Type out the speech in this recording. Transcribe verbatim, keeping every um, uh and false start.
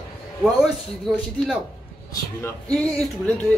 Wa o si o si t'i la o. Sibina. I i tugulen to.